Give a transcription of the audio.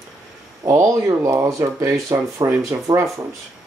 All your laws are based on frames of reference.